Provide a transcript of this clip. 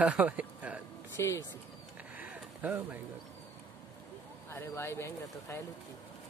সেই। Oh my God. আরে ভাই, ব্যাংকটা তো খাইলো কি?